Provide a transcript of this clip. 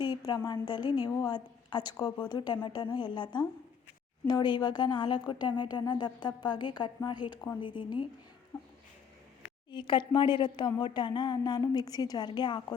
ಈ ಪ್ರಮಾಣದಲ್ಲಿ ನೀವು ಅದು ಹಚ್ಕೋಬೋದು ಟೊಮೆಟೊನು ಎಲ್ಲನ. ನೋಡಿ, ಇವಾಗ 4 ಟೊಮೆಟೊನ ದಪ್ಪ ದಪ್ಪಾಗಿ ಕಟ್ ಮಾಡಿ ಇಟ್ಕೊಂಡಿದ್ದೀನಿ. ಈ ಕಟ್ ಮಾಡಿರೋ ಟೊಮೊಟೊನ ನಾನು ಮಿಕ್ಸಿ ಜಾರ್ಗೆ ಹಾಕೋ.